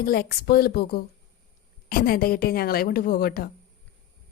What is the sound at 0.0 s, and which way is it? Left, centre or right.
A woman's voice, left.